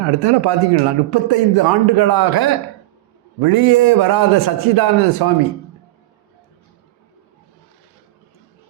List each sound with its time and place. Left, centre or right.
0.2 s a man's voice: right